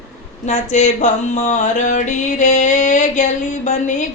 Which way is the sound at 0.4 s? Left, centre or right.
Left.